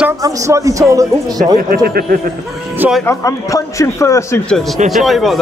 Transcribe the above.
I'm slightly taller. Oh, sorry. Sorry, I'm punching fursuiters. Sorry about